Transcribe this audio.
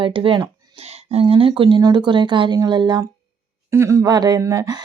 ആയിട്ട് വേണം. അങ്ങനെ കുഞ്ഞിനോട് കുറേ കാര്യങ്ങളെല്ലാം പറയുന്ന.